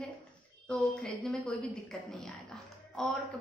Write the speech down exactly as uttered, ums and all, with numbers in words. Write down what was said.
है, तो खरीदने में कोई भी दिक्कत नहीं आएगा। और।